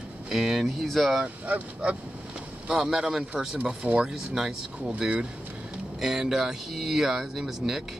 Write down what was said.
And he's I've met him in person before. He's a nice, cool dude. And his name is Nick.